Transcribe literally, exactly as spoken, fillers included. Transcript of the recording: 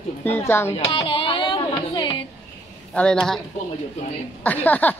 ดีจัง ได้แล้วผมเสร็จ อะไรนะฮะ พวกมาอยู่ตรงนี้